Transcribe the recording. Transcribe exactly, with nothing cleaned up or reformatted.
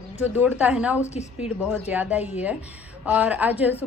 जो दौड़ता है ना उसकी स्पीड बहुत ज़्यादा ही है। और आज।